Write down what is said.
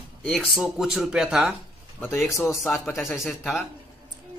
100 कुछ रुपया था, मतलब 160-50 ऐसे था।